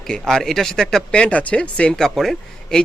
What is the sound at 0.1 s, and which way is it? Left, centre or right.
Speech, centre.